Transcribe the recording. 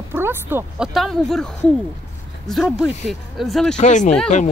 Просто отам уверху зробити, залишити стелу.